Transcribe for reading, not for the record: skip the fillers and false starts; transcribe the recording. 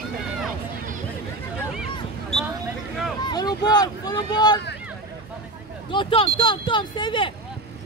Follow ball, follow ball. Go, Tom, Tom, Tom, stay there.